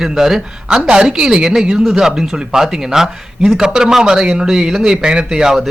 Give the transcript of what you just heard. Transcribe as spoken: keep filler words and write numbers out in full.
இருந்தாரு. அந்த அறிக்கையில என்ன இருந்தது அப்படின்னு சொல்லி பாத்தீங்கன்னா, இதுக்கப்புறமா வர என்னுடைய இலங்கை பயணத்தையாவது.